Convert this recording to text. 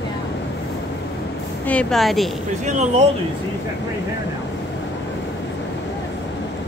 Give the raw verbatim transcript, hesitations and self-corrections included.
Hey, buddy. He's getting a little older, you see. He's got gray hair now.